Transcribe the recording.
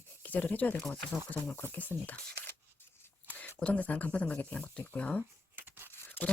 기재를 해줘야 될 것 같아서 구성을 그렇게 했습니다. 고정자산 감가상각에 대한 것도 있고요.